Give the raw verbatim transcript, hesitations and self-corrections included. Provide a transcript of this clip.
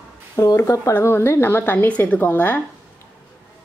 ஒரு ஒரு கப் அளவு வந்து நம்ம தண்ணி சேர்த்துக்கோங்க.